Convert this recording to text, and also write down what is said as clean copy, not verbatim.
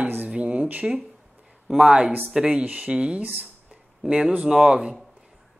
20 mais 3x menos 9.